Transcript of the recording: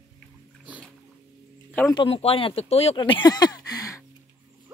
Karon pa mo kuan nagtutuyok ra.